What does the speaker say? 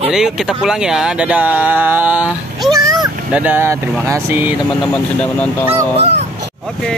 Jadi yuk kita pulang ya. Dadah. Dadah, terima kasih teman-teman sudah menonton. Oke.